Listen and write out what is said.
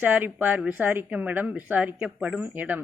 விசாரிப்பார் விசாரிக்கும் இடம், விசாரிக்கப்படும் இடம்.